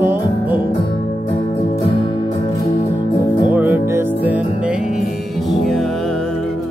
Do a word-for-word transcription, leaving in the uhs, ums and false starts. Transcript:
For a destination.